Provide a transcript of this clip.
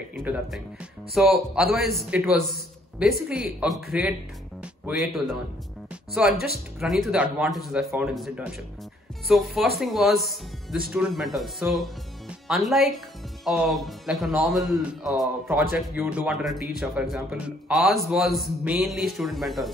Into that thing. So otherwise, it was basically a great way to learn. So I'll just run you through the advantages I found in this internship. So first thing was the student mentors. So unlike like a normal project you do under a teacher, for example, ours was mainly student mentors.